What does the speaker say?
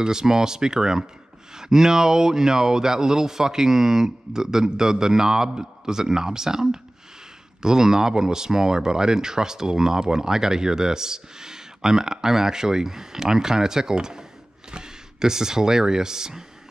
The small speaker amp. No, no, that little fucking, the knob, was it Nobsound? The little knob one was smaller, but I didn't trust the little knob one. I gotta hear this. I'm kind of tickled. This is hilarious.